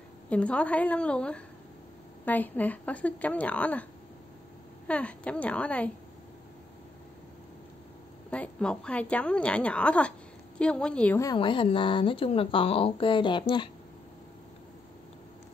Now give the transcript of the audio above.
Nhìn khó thấy lắm luôn á. Đây nè, có sức chấm nhỏ nè ha, chấm nhỏ ở đây. Đấy, một hai chấm nhỏ nhỏ thôi chứ không có nhiều ha. Ngoại hình là nói chung là còn ok, đẹp nha.